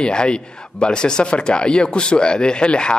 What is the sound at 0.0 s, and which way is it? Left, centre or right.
Speech, left.